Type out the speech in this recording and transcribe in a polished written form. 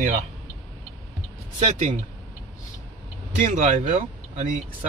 נראה. Setting, Teen Driver, אני שם.